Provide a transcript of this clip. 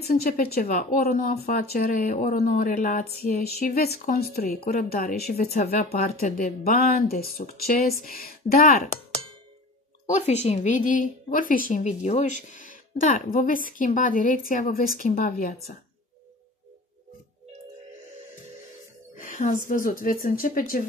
Începe ceva, ori o nouă afacere, ori o nouă relație și veți construi cu răbdare și veți avea parte de bani, de succes, dar vor fi și invidii, vor fi și invidioși, dar vă veți schimba direcția, vă veți schimba viața. Ați văzut, veți începe ceva.